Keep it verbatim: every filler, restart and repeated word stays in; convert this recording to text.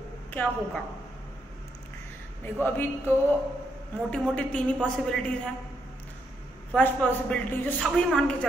क्या होगा? देखो, अभी तो मोटी मोटी तीन ही पॉसिबिलिटीज हैं। फर्स्ट पॉसिबिलिटी जो सभी मान के चल।